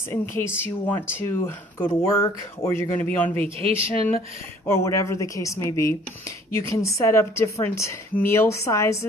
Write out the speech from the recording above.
In case you want to go to work or you're going to be on vacation or whatever the case may be. You can set up different meal sizes.